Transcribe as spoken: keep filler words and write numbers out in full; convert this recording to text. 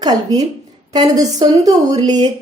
கல்வி தனது சொந்த ஊரிலேயே.